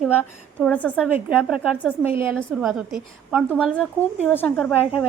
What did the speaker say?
किंवा थोडंसं असं वेगळ्या प्रकारचं स्मेल यायला सुरुवात होते. पण तुम्हाला जर खूप दिवस शंकरपाळ्या ठेवायच्या.